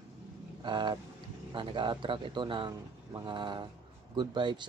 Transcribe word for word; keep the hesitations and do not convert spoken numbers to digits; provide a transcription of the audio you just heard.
At uh, nag-a-attract ito ng mga good vibes.